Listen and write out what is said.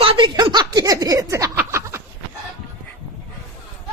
বাপিকে মাখিয়ে দিয়েছে।